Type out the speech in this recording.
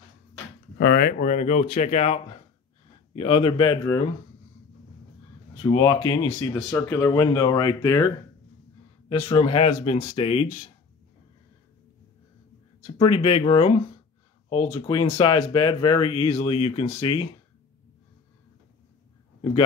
All right, we're going to go check out the other bedroom. As we walk in, you see the circular window right there. This room has been staged. It's a pretty big room. Holds a queen size bed very easily, you can see. We've got